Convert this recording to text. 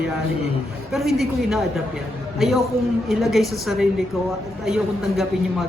Eh. Pero hindi ko ina-adapt yan. Ayokong ilagay sa sarili ko at ayokong tanggapin yung mga